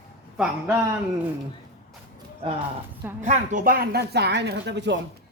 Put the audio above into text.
ฝั่งด้าน ซ้าย ข้างตัวบ้านด้านซ้ายนะครับท่านผู้ชม